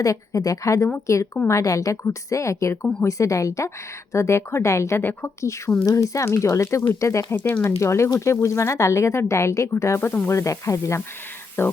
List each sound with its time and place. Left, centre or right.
0.0 s a woman's voice: left
1.0 s speech: left
1.5 s a woman's voice: left
2.0 s speech: left
4.9 s a woman's voice: left
5.4 s speech: left
7.3 s speech: left
7.6 s speech: left
11.6 s a woman's voice: left